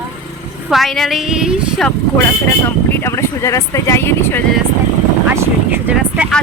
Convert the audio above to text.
Finally সব ঘোরাফেরা complete. আমরা সোজা রাস্তায় যাইও নি, সোজা রাস্তায় আসিও নি, সোজা রাস্তায়।